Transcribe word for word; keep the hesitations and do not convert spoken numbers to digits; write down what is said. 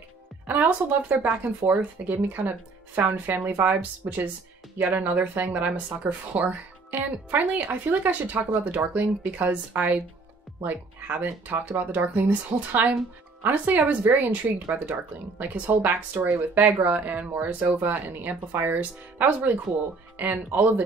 And I also loved their back and forth. They gave me kind of found family vibes, which is yet another thing that I'm a sucker for. And finally, I feel like I should talk about the Darkling because I like haven't talked about the Darkling this whole time. Honestly, I was very intrigued by the Darkling. Like his whole backstory with Baghra and Morozova and the Amplifiers, that was really cool. And all of the